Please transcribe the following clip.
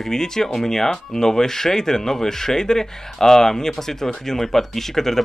Как видите, у меня новые шейдеры, новые шейдеры. Мне посоветовал их один мой подписчик, который